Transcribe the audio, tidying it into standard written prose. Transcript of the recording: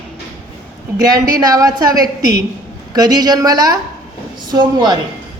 ग्रँडी नावाचा व्यक्ती कधी जन्मला? सोमवारी.